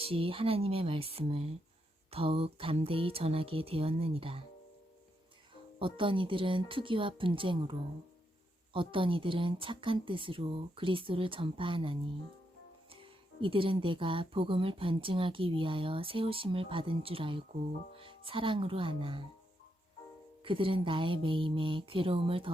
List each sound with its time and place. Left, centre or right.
0.0 s speech: centre
5.8 s speech: centre
20.4 s speech: centre